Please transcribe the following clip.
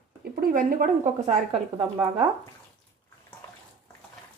ఇప్పుడు ఇవన్నీ కూడా ఇంకొకసారి కలుపుదాం బాగా.